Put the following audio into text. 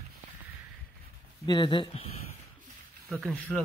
Bir de bakın şurada.